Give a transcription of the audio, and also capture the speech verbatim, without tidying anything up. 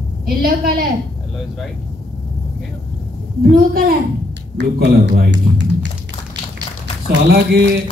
Yellow colour. Yellow is right. Okay. Blue colour. Blue colour right. So అలాగే.